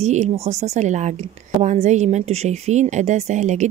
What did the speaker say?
دي المخصصة للعجن. طبعا زي ما أنتم شايفين أداة سهلة جدا.